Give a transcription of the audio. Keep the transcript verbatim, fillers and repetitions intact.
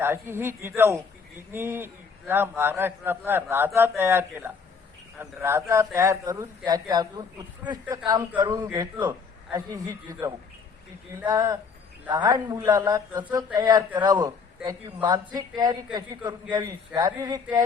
अशी ही जिजाऊ की जिनी इथला महाराष्ट्रातला राजा तयार केला आणि राजा तयार करून त्याच्या अजून उत्कृष्ट काम करून घेतलं, अशी ही जिजाऊ की जिला लहान मुलाला कसं तयार करावं, त्याची मानसिक तयारी कशी करून घ्यावी, शारीरिक तयारी.